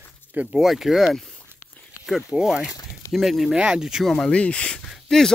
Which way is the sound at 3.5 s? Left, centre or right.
Centre.